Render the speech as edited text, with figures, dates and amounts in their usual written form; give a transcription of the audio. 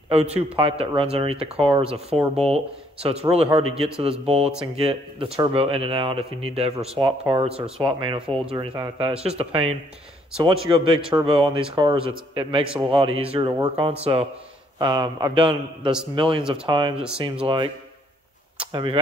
O2 pipe that runs underneath the car is a 4-bolt. So it's really hard to get to those bolts and get the turbo in and out if you need to ever swap parts or swap manifolds or anything like that. It's just a pain. So once you go big turbo on these cars, it makes it a lot easier to work on. So I've done this millions of times, it seems like. I mean, if you